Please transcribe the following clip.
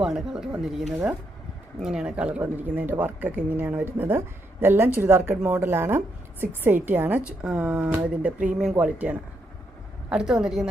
ആണ് കളർ വന്നിരിക്കുന്നത്. ഇങ്ങനെയാണ് കളർ വന്നിരിക്കുന്നത്. ഇതിന്റെ വർക്കൊക്കെ ഇങ്ങനെയാണ് വരുന്നത്. ഇതെല്ലാം ചുരിദാർ കട്ട് മോഡലാണ്. 680 ആണ്. ഇതിന്റെ പ്രീമിയം ക്വാളിറ്റിയാണ്. അടുത്ത് വന്നിരിക്കുന്ന.